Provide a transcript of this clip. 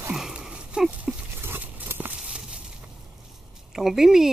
Don't be mean.